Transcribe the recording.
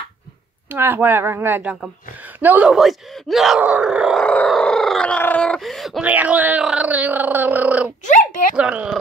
Ah, whatever. I'm gonna dunk him. No, no, please. No!